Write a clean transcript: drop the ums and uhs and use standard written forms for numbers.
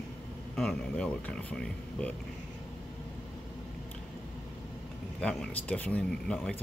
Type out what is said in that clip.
I don't know, they all look kind of funny, but that one is definitely not like the